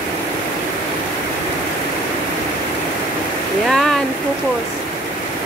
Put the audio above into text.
Yan, focus.